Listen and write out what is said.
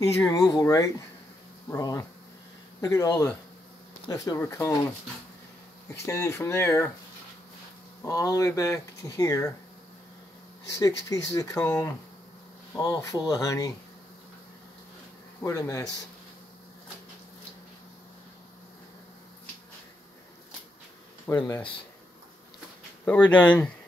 Easy removal, right? Wrong. Look at all the leftover comb extended from there all the way back to here. 6 pieces of comb, all full of honey. What a mess. What a mess. But we're done.